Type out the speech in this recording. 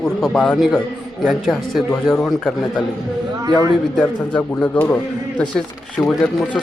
उर्फ बाळा निगळ यांच्या हस्ते ध्वजारोहण करण्यात आले. यावेळी विद्यार्थ्यांचा गुणगौरव तसेच शिवजन्मोत्सव.